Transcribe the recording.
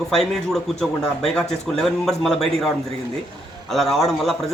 5 minutes కూడా కూర్చోకుండా boycott చేసుకుని 11 మెంబర్స్ మళ్ళీ బయటికి రావడం జరిగింది. అలా రావడం వల్ల ప్రజలు.